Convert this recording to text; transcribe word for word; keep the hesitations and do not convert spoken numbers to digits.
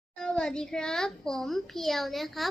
สวัสดีครับ ผมเพียวนะครับ